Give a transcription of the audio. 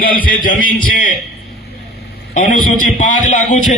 છે, જમીન છે, અનુસૂચિ 5 લાગુ છે.